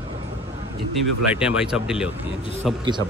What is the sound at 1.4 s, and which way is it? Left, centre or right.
Speech, centre.